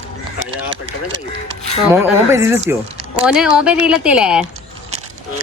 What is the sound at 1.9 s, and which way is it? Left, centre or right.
A woman's voice, centre.